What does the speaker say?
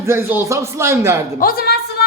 Olsam slime derdim. O zaman slime.